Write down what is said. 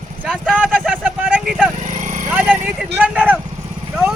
శాస్త్రార్థ శాస్త్ర పారంగిత, రాజనీతి దురంధర.